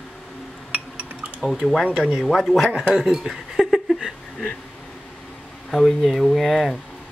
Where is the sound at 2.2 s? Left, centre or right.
Centre.